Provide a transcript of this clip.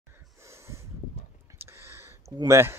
Gumę.